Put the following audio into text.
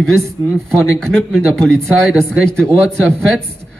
Aktivisten von den Knüppeln der Polizei das rechte Ohr zerfetzt.